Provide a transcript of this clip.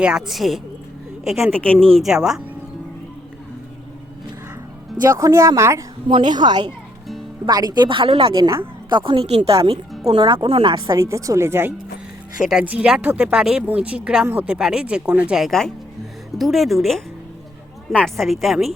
আছে এখান থেকে নিয়ে যাওয়া। যখনই আমার মনে হয় বাড়িতে ভালো লাগে না, তখনই কিন্তু আমি কোনো না কোনো নার্সারিতে চলে যাই। সেটা জিরাট হতে পারে, বৈঁচিগ্রাম হতে পারে, যে কোনো জায়গায় দূরে দূরে নার্সারিতে আমি।